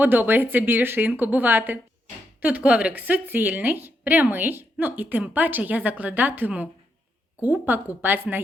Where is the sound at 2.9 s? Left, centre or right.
Right.